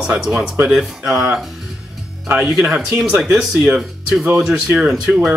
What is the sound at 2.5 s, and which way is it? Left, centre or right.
Speech, centre.